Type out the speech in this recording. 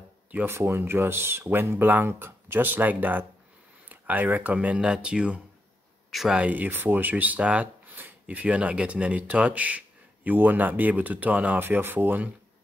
Your phone just went blank just like that. I recommend that you try a force restart. If you're not getting any touch, you will not be able to turn off your phone.